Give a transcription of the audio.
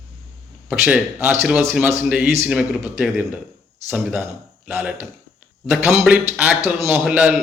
പക്ഷേ ആശീർവാദ് സിനിമാസിന്റെ ഈ സിനിമയ്ക്കൊരു പ്രത്യേകതയുണ്ട്. സംവിധാനം ലാലേട്ടൻ. The complete actor Mohanlal.